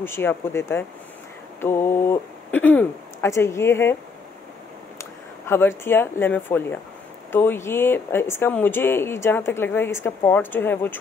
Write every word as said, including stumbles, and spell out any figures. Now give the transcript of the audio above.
खुशी आपको देता है। तो अच्छा, ये है हवर्थिया लेमिफोलिया। तो ये इसका मुझे जहाँ तक लग रहा है कि इसका पॉट जो है वो।